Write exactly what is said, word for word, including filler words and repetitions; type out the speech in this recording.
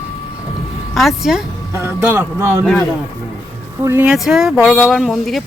আসছে। দাঁড়া দাঁড়া। ফুল নিয়েছে বড় বাবার মন্দিরে।